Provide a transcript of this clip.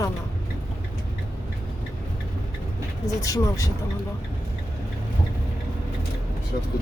Rana. Zatrzymał się tam chyba. W środku.